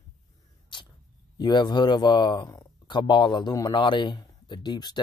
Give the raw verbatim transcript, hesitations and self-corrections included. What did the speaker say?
You ever heard of uh, Cabal Illuminati, the deep state?